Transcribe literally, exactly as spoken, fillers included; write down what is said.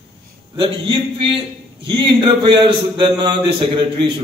That if he, he interferes, then uh, the secretary should.